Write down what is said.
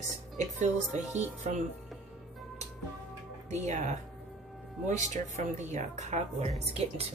It feels the heat from the moisture from the cobbler. It's getting to